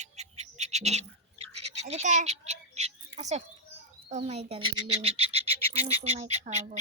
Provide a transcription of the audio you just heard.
এদিকে আসো। ও my darling, আমি তোমায় খাওয়াবো।